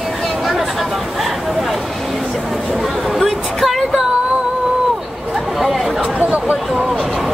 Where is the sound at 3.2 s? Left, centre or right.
Centre.